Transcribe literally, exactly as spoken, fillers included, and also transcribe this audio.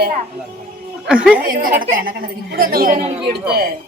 எங்க கிடக்க எனக்கு என்ன தெரியும்? நீ தானே எடுத்த.